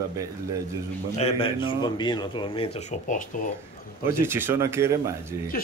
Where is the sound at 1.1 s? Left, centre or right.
Left.